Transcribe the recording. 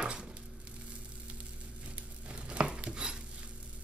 (no speech)